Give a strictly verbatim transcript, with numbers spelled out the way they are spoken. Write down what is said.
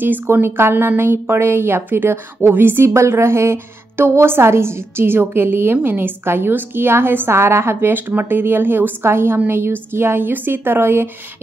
चीज़ को निकालना नहीं पड़े या फिर वो विजिबल रहे, तो वो सारी चीज़ों के लिए मैंने इसका यूज़ किया है। सारा वेस्ट मटेरियल है उसका ही हमने यूज़ किया है। उसी तरह ये।